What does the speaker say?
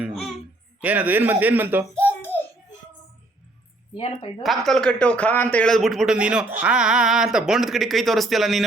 ಏನದು? ಏನು ಬಂತು? ಏನು ಬಂತು? ಏನಪ್ಪ ಇದು? ಕಾಕ್ತಲ್ ಕಟ್ಟು ಖಾ ಅಂತ ಹೇಳೋದು ಬಿಟ್ಬಿಟ್ಟು ನೀನು ಹಾ ಹಾ ಹಾ ಅಂತ ಬೊಂಡದ ಕಡೆ ಕೈ ತೋರಿಸ್ತೀಯಲ್ಲ ನೀನು.